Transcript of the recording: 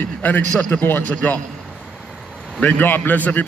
And acceptable unto God. May God bless everybody.